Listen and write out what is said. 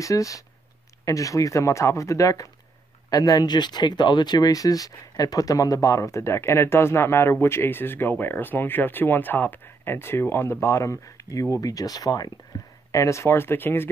Aces and just leave them on top of the deck. And then just take the other two aces and put them on the bottom of the deck. And it does not matter which aces go where. As long as you have two on top and two on the bottom, you will be just fine. And as far as the kings